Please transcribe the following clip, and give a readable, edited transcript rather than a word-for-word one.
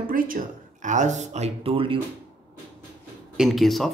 Temperature, as I told you in case of